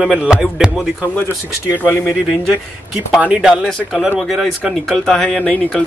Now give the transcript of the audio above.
मैं live demo दिखाऊंगा जो 68 वाली मेरी रेंज है कि पानी डालने से कलर वगैरह इसका निकलता है या नहीं निकलता।